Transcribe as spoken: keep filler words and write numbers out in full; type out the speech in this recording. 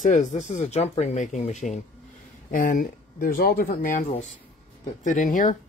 This is, this is a jump ring making machine, and there's all different mandrels that fit in here.